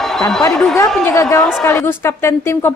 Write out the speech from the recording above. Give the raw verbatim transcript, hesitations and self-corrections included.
Tanpa diduga, penjaga gawang sekaligus kapten tim.